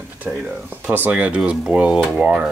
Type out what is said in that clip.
Potato. Plus all I got to do is boil a little water.